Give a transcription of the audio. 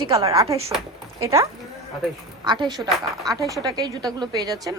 Colour 2800, এটা 2800 টাকা। 2800 টাকায় এই জুতাগুলো পেয়ে যাচ্ছেন।